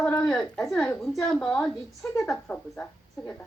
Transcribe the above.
그러면 아진아, 이거 문제 한번 네 책에다 풀어보자. 책에다.